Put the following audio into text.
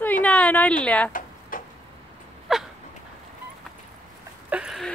Sa ei näe nalja.